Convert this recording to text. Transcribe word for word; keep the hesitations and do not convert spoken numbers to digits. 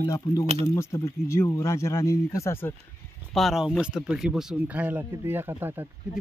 आपण दोघं जण मस्तपैकी जीव राजा राणीनी कसं असं पाराव मस्तपैकी बसून खायला किती एका ताटात किती.